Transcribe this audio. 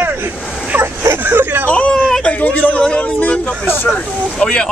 Oh, they gonna get on your head and knee. Up his shirt. Oh yeah.